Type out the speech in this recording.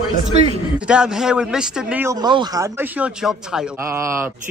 That's me. Today I'm here with Mr. Neil Mohan. What's your job title?